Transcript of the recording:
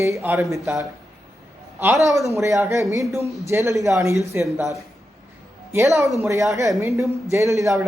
ஆரம்பித்தார். ஆறாவது முறையாக மீண்டும் ஜெயலலிதா அணியில் சேர்ந்தார். ஏழாவது முறையாக மீண்டும் ஜெயலலிதாவிடம்.